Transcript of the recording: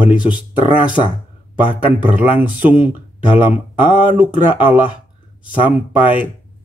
Yesus terasa, bahkan berlangsung dalam anugerah Allah sampai